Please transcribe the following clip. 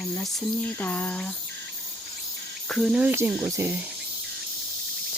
만났습니다. 그늘진 곳에.